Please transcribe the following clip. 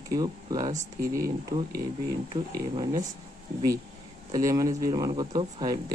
Cube plus three into a b into a minus b। তাহলে এ minus B এর মান কত? ফাইভ।